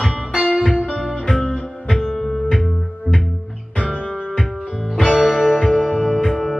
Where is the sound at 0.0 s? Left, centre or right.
Centre.